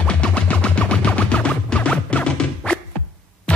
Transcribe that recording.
(no speech)